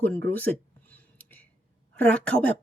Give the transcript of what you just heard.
คุณรู้สึก รักเขาแบบ